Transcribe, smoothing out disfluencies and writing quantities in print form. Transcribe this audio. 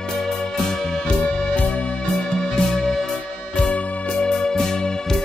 (no speech)